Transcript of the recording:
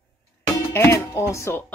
And also